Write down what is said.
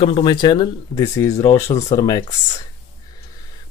Welcome to my channel. This is Roshan Sir Max.